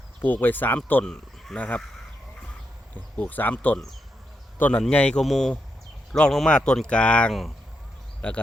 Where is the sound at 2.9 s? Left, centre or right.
Left.